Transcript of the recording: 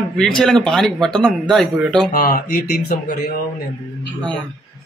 വീഴ്ചയിലങ്ങ് panic പെട്ടെന്ന് ഇതായി പോയി കേട്ടോ. ഈ ടീംസ് നമുക്കറിയാവുന്ന.